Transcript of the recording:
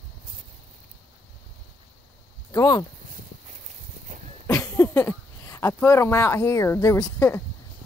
Go on. I put them out here. There was.